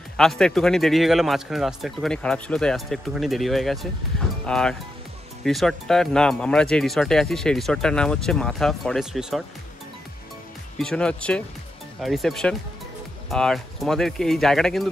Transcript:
আসতে একটুখানি দেরি হয়ে গেল, মাঝখানে রাস্তা একটুখানি খারাপ ছিল, তাই আসতে একটুখানি দেরি হয়ে গেছে। আর রিসর্টটার নাম, আমরা যে রিসর্টে আছি সেই রিসর্টটার নাম হচ্ছে মাথা ফরেস্ট রিসর্ট। পিছনে হচ্ছে রিসেপশন। আর তোমাদেরকে এই জায়গাটা কিন্তু